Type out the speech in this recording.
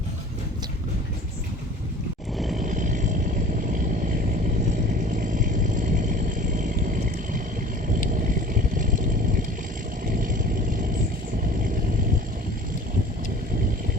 (no speech)